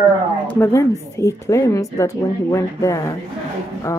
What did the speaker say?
But then he claims that when he went there,